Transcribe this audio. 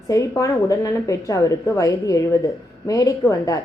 செழிப்பான உடல்நலம் பெற்ற அவருக்கு வயது 70. மேடைக்கு வந்தார்.